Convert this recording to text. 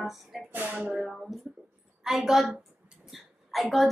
Plastic all around. I got.